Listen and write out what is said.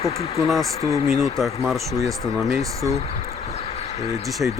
Po kilkunastu minutach marszu jestem na miejscu. Dzisiaj